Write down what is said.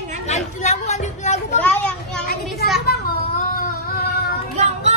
Lanjut lagu, Bang. Enggak, yang bisa. Bang. Oh. Enggak.